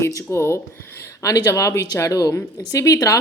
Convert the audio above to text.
తీర్చుకో అని జవాబు ఇచ్చాడు. సిబి.